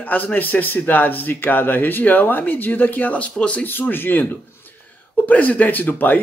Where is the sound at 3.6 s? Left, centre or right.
Left.